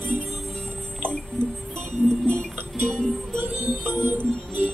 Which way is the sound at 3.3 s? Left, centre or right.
Right.